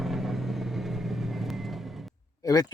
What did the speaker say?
Evet.